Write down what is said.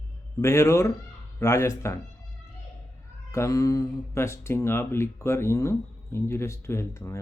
Behror, Rajasthan. Combusting of liquor in injurious to health.